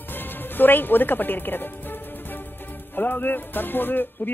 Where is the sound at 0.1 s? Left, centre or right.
Left.